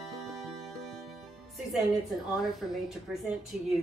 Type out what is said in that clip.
Suzanne, it's an honor for me to present to you